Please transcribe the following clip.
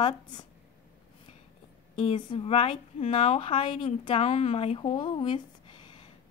Is right now hiding down my hall with.